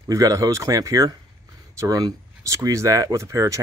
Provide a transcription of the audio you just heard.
We've got a hose clamp here, so we're going to squeeze that with a pair of